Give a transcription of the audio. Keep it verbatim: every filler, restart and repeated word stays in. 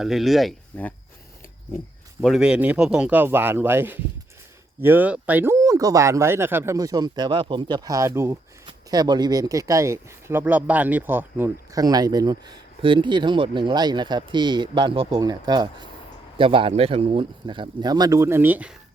เรื่อยๆนะ นี่บริเวณนี้พ่อพงก็หว่านไว้ เยอะไปนู่นก็หว่านไว้นะครับท่านผู้ชมแต่ว่าผมจะพาดูแค่บริเวณใกล้ๆ รอบๆบ้านนี่พอนู่นข้างในไปนู่นพื้นที่ทั้งหมดหนึ่งไร่นะครับ ที่บ้านพ่อพงเนี่ยก็ จะหว่านไว้ทางนู้นนะครับเดี๋ยวมาดูอันนี้